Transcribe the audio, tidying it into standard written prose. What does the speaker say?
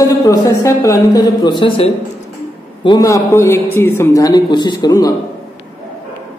जो प्रोसेस है, प्लानिंग का जो प्रोसेस है, वो मैं आपको एक चीज समझाने की कोशिश करूंगा।